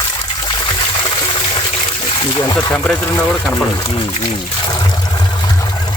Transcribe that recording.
మీకు ఎంత టెంపరేచర్ ఉన్నా కూడా కనపడదు.